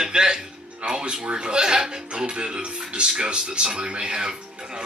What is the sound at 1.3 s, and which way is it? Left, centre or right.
A man's voice, right.